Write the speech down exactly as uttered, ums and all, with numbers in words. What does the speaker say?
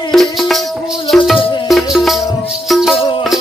ଫୁଲ।